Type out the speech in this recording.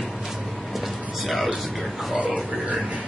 So I was going to crawl over here and